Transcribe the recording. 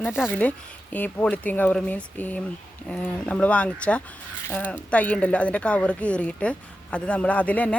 എന്നിട്ട് അതിൽ ഈ polythene cover means ഈ നമ്മൾ വാങ്ങിച്ച തൈ ഉണ്ടല്ലോ, അതിന്റെ കവറ് കീറിയിട്ട് അത് നമ്മൾ അതിൽ തന്നെ.